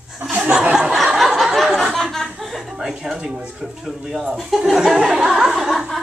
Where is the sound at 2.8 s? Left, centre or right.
Centre.